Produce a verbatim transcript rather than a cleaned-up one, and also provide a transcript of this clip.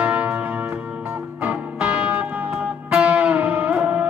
(no speech)